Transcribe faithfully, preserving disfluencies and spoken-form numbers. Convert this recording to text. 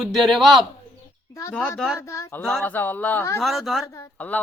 দে রে বাপ। ধর ধর। আল্লাহ বাঁচাও আল্লাহ। ধর ধর। আল্লাহ।